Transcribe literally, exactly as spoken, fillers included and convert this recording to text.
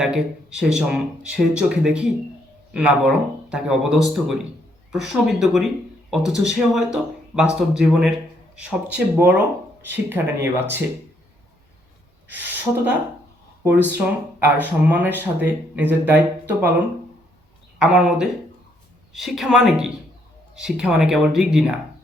তাকে সেই সম সেই চোখে দেখি না, বরং তাকে অপদস্থ করি, প্রশ্নবিদ্ধ করি, অথচ সে হয়তো বাস্তব জীবনের সবচেয়ে বড় শিক্ষাটা নিয়ে বাঁচছে। সততা, পরিশ্রম আর সম্মানের সাথে নিজের দায়িত্ব পালন। আমার মতে শিক্ষা মানে কি? শিক্ষা মানে কেবল ডিগ্রি না।